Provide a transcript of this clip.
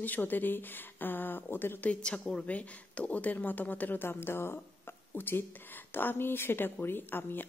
ওদেরও তো ইচ্ছা করবে, তো ওদের মতামতেরও দাম দেওয়া উচিত। তো আমি সেটা করি। আমি।